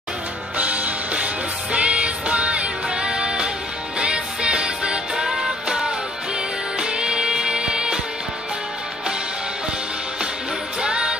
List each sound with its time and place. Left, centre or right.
0.6 s music: right
5.1 s music: centre
6.8 s music: right
10.8 s music: right